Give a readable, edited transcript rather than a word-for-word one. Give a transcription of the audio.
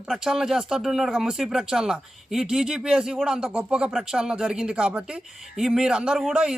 ప్రక్షాళన చేస్తున్నాడు ముసి ప్రక్షాళన, ఈ టీజీపీఎస్సీ కూడా అంత గొప్పగా ప్రక్షాళన జరిగింది. కాబట్టి ఈ మీరందరూ కూడా ఈ